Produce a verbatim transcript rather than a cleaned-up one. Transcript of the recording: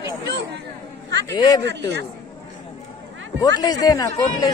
ए बिट्टू, कोटलेस दे ना, कोटलेस।